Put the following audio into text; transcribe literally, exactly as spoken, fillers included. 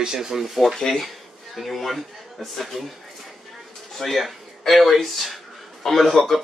From the four K, the new one, a second. So yeah. Anyways, I'm gonna hook up.